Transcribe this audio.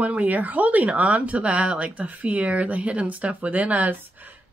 When we are holding on to that, like the fear, the hidden stuff within us,